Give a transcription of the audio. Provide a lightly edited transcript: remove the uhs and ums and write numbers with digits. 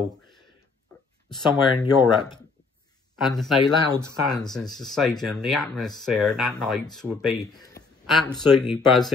Somewhere in Europe, and they allowed fans into the stadium, the atmosphere that night would be absolutely buzzing.